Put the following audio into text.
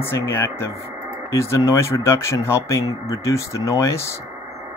Act of, is the noise reduction helping reduce the noise?